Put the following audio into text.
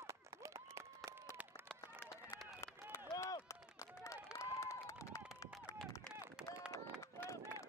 Go!